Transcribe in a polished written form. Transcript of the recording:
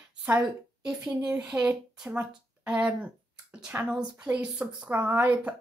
So if you're new here to my channels, please subscribe.